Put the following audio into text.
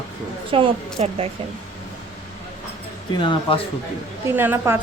চমৎকার দেখেন। 3 আনা 5 রতি। 3 আনা 5।